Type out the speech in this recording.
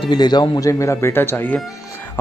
भी ले जाओ, मुझे मेरा बेटा चाहिए।